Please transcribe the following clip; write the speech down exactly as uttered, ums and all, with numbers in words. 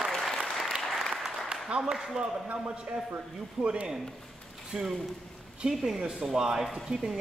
How much love and how much effort you put in to keeping this alive, to keeping